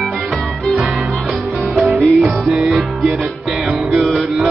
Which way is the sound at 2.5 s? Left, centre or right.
Centre.